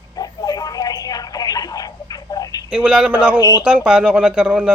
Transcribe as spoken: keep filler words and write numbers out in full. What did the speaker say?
Eh, wala naman akong utang. Paano ako nagkaroon?